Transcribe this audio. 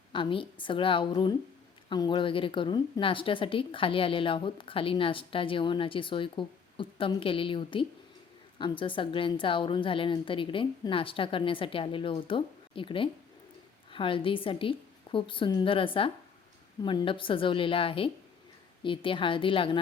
आम्ही सगळं आवरून, आंघोळ वगैरे करून नाश्त्यासाठी खाली आलेलो आहोत. खाली नाश्ता जेवणाची सोय खूप उत्तम केलेली होती. आमचं सगळ्यांचं आवरून झाल्यानंतर इकडे नाश्ता करण्यासाठी आलेलो होतो. इकडे हळदीसाठी खूप सुंदर असा मंडप सजवलेला आहे. इथे हळदी लागणार.